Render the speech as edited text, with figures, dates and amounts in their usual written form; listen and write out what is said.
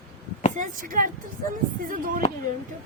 Ses çıkartırsanız size doğru geliyorum.